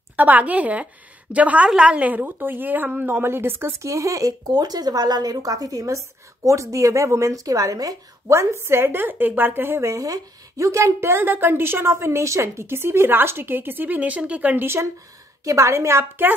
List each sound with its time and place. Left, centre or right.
0.1 s a woman's voice: right
3.8 s a woman's voice: right
9.8 s a woman's voice: right
15.4 s a woman's voice: right